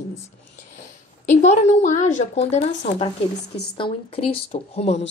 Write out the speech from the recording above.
Embora não haja condenação para aqueles que estão em Cristo, Romanos.